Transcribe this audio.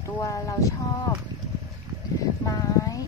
ตัวเราชอบ ไม้